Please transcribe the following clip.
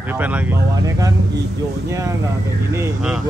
Repaint lagi. Bawaannya kan hijaunya nggak kayak gini. Ini.